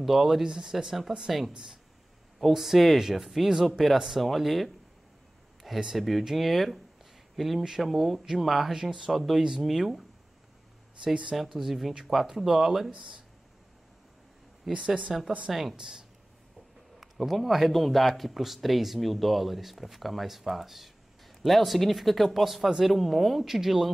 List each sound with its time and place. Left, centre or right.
0.0 s speech: centre
2.4 s speech: centre
11.3 s speech: centre
12.9 s speech: centre
14.7 s speech: centre
17.0 s speech: centre